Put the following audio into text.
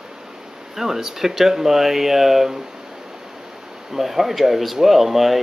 Oh, and it's picked up my my hard drive as well. My